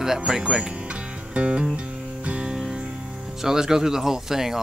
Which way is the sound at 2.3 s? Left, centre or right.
Right.